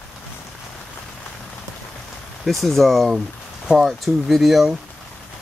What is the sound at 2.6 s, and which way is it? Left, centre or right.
Speech, centre.